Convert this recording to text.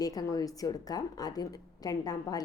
അങ്ങ് ഒഴിച്ചു കൊടുക്കാം. ആദ്യം രണ്ടാം പാൽ.